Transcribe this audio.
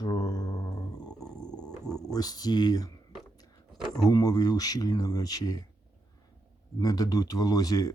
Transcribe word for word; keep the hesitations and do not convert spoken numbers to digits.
Ось ці гумові ущільнювачі не дадуть волозі.